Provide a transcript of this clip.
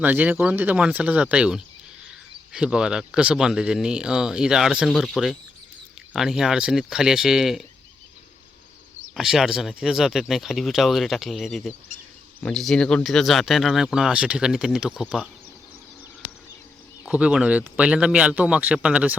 ना, जेणेकरून तिथं माणसाला जाता येऊन. हे बघा आता कसं बांधलं त्यांनी. इथं अडचण भरपूर आहे आणि ह्या अडचणीत खाली अशी अडचण आहे, तिथं जाता येत नाही. खाली विटा वगैरे टाकलेले आहे तिथे, म्हणजे जेणेकरून तिथं जाता येणार नाही कोणाला. अशा ठिकाणी त्यांनी तो खोपे बनवले आहेत. पहिल्यांदा मी आलतो मागच्या 15 दिवसा.